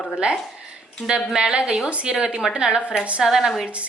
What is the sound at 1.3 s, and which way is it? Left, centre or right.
A woman's voice, centre.